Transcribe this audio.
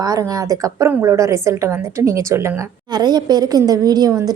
பாருங்கள். அதுக்கப்புறம் உங்களோட ரிசல்ட்டை வந்துட்டு நீங்கள் சொல்லுங்கள். நிறைய பேருக்கு இந்த வீடியோ வந்து.